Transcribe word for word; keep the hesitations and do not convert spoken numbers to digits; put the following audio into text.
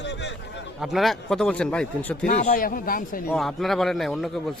আপনারা কত বলছেন ভাই? তিনশো তিরিশ? ভাই, এখন দাম চাই। ও, আপনারা বলেন নাই, অন্য কেউ বলছেন।